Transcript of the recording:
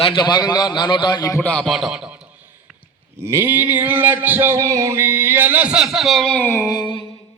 దాంట్లో భాగంగా నా నోట ఈ పూట ఆ పాట. నీ నిర్లక్ష్యం నీ అలసత్వం.